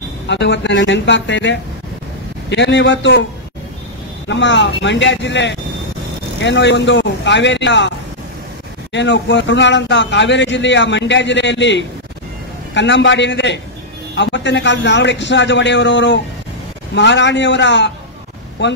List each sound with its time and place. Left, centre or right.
0.3 s speech: left
4.3 s speech: left
8.9 s speech: left